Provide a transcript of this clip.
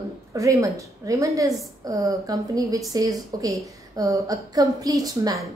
Raymond. Raymond is a company which says, okay, a complete man.